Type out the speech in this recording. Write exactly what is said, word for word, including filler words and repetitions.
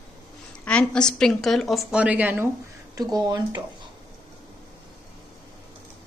And a sprinkle of oregano to go on top.